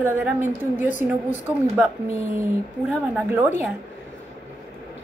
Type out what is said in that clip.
Verdaderamente un Dios y no busco mi pura vanagloria.